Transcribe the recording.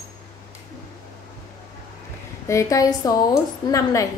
Thì cây số 5 này.